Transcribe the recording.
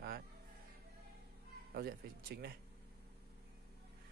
Đấy. Giao diện phía chính này.